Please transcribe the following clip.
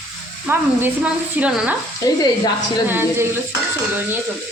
মা, বেশি মাংস ছিল না, না? এই তো, এই যা ছিল। হ্যাঁ, যেগুলো ছিল সেগুলো নিয়ে চলে।